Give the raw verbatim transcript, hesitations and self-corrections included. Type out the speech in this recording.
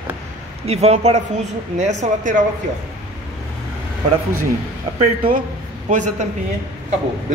E vai um parafuso nessa lateral aqui, ó. Parafusinho. Apertou, pôs a tampinha, acabou.